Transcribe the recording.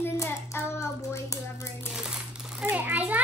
And then the LOL boy, whoever it is. Okay, I got.